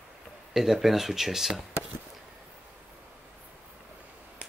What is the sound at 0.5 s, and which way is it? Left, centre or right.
Speech, centre.